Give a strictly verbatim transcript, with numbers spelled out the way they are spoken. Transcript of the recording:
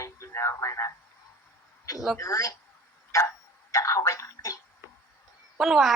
กินแล้วไม่นะ แล้ว เอ้ยจับจับเข้าไป มันไหว